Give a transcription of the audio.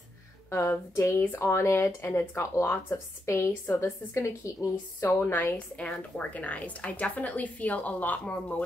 of days on it, and it's got lots of space, so this is going to keep me so nice and organized. I definitely feel a lot more